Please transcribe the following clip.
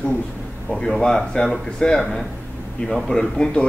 O Jehová, sea lo que sea, man. Pero el punto